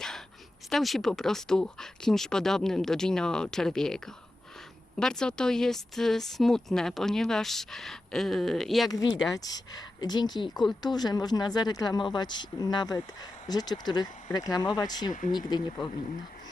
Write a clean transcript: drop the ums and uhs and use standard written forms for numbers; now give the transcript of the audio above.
Stał się po prostu kimś podobnym do Gino Cerviego. Bardzo to jest smutne, ponieważ jak widać, dzięki kulturze można zareklamować nawet rzeczy, których reklamować się nigdy nie powinno.